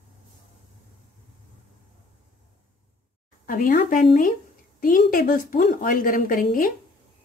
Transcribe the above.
अब यहाँ पैन में 3 टेबलस्पून ऑयल गरम करेंगे।